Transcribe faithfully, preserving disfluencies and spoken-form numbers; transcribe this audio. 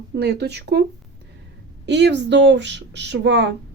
Ниточку і вздовж шва.